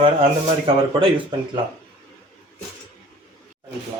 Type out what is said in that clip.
அந்த மாதிரி கவர் கூட யூஸ் பண்ணிக்கலாம்.